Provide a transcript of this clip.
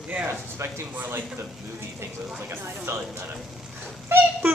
Yeah. I was expecting more like the movie thing where it was like a thud, not a.